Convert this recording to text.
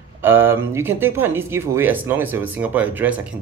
You can take part in this giveaway as long as you have a Singapore address. I can